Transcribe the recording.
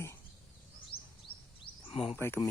มองไปก็มี